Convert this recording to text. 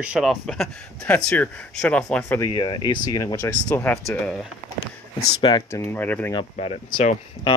Shut off. That's your shut off line for the AC unit, which I still have to inspect and write everything up about it. So.